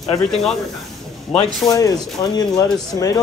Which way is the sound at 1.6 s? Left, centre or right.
Centre.